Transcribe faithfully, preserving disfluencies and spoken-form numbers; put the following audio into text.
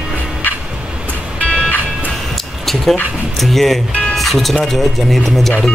ठीक है, तो ये सूचना जो है जनहित में जारी।